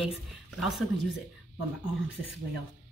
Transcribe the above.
But I also can use it for my arms as well.